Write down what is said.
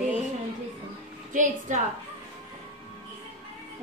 Jade, stop.